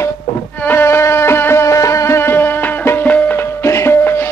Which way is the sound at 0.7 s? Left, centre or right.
Left.